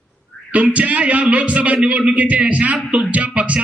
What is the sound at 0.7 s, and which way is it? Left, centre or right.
A man's voice, right.